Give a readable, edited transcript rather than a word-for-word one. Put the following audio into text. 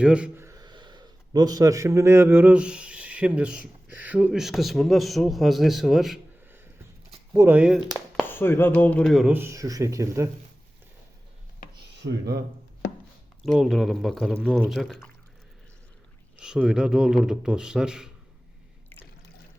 Diyor. Dostlar, şimdi ne yapıyoruz? Şimdi şu üst kısmında su haznesi var. Burayı suyla dolduruyoruz şu şekilde. Suyla dolduralım bakalım ne olacak. Suyla doldurduk dostlar.